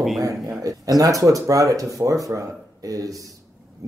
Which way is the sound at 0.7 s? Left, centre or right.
Right.